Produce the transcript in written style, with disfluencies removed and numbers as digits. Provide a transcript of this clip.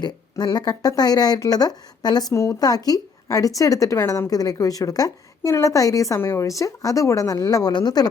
നല്ല കട്ട തൈരായിട്ടുള്ളത് നല്ല സ്മൂത്താക്കി അടിച്ചെടുത്തിട്ട് വേണം നമുക്കിതിലേക്ക് ഒഴിച്ചു കൊടുക്കാൻ. ഇങ്ങനെയുള്ള തൈര് ഈ സമയം ഒഴിച്ച് അതുകൂടെ നല്ലപോലെ ഒന്ന്.